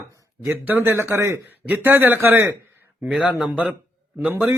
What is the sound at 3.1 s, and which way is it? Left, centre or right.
A man's voice, centre.